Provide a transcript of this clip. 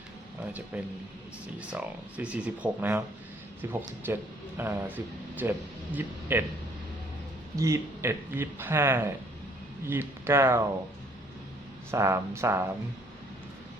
จะเป็น 42 44 16 นะครับ 16 17 17 21 21 25 29 33